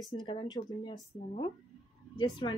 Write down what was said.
కదా అని చూపించేస్తున్నాను. జస్ట్.